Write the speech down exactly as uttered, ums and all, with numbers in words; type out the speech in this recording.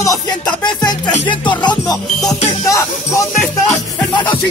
doscientas veces en trescientos rondos. ¿Dónde está? ¿Dónde estás? Hermano, si